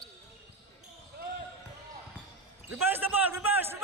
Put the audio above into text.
Reverse the ball, reverse, reverse.